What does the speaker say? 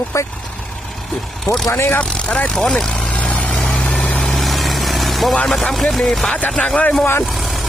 เป๊ก โหดกว่านี้ครับถ้าได้ถอนนี่ เมื่อวานมาทำคลิปนี่ป๋าจัดหนักเลยเมื่อวาน